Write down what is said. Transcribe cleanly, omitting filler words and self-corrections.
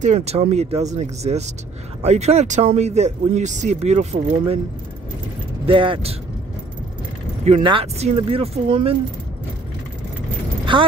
There and tell me it doesn't exist? Are you trying to tell me that when you see a beautiful woman that you're not seeing a beautiful woman? How